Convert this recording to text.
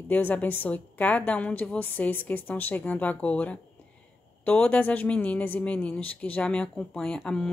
Deus abençoe cada um de vocês que estão chegando agora. Todas as meninas e meninos que já me acompanham há